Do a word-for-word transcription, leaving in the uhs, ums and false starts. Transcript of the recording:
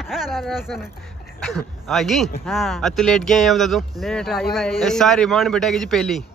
आ गई? हाँ। अब तो लेट गए हैं बता तू। लेट आई भाई। ये सारी मान बेटा की जी पहली।